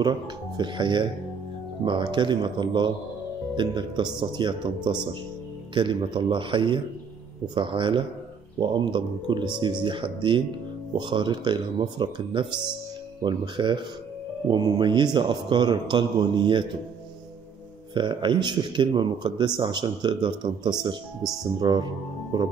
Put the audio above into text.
في الحياة مع كلمة الله إنك تستطيع تنتصر. كلمة الله حية وفعالة وأمضى من كل سيف ذي حدين، وخارقة إلى مفرق النفس والمخاخ، ومميزة أفكار القلب ونياته. فعيش في الكلمة المقدسة عشان تقدر تنتصر باستمرار.